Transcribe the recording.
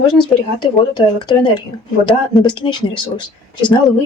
Можна зберігати воду та електроенергію. Вода – не безкінечний ресурс. Чи знали ви,